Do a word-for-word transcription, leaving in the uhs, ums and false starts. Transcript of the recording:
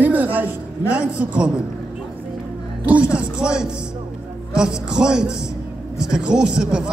Himmelreich hineinzukommen. Durch das Kreuz. Das Kreuz ist der große Beweis.